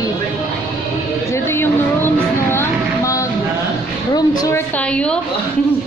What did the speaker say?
So ito yung rooms, no? Mag room tour tayo.